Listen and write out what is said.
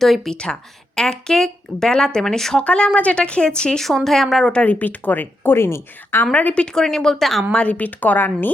পিঠা। এক এক বেলাতে, মানে সকালে আমরা যেটা খেয়েছি সন্ধ্যায় আমরা আর ওটা রিপিট করিনি। আমরা রিপিট করিনি বলতে আম্মা রিপিট করাননি।